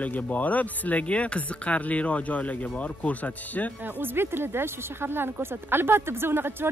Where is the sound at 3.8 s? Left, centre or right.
Right.